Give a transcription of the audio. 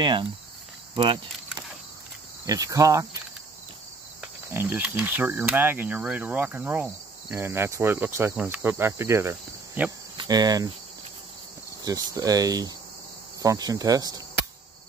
In, but it's cocked, and just insert your mag and you're ready to rock and roll. And that's what it looks like when it's put back together. Yep. And just a function test.